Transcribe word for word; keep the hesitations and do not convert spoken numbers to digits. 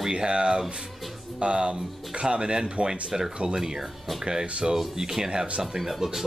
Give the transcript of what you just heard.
We have um, common endpoints that are collinear, okay? So you can't have something that looks